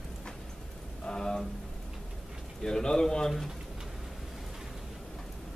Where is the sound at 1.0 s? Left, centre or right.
Centre.